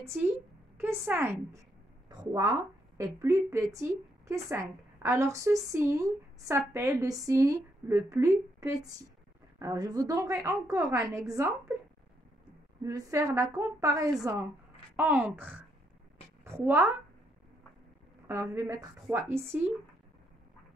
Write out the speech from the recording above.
Petit que 5. 3 est plus petit que 5. Alors, ce signe s'appelle le signe le plus petit. Alors, je vous donnerai encore un exemple. Je vais faire la comparaison entre 3. Alors, je vais mettre 3 ici.